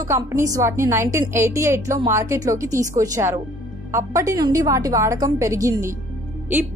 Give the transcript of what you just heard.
Companies వాటిని 1988లో మార్కెట్లోకి తీసుకొచ్చారు. అప్పటి నుండి వాటి వాడకం పెరిగింది.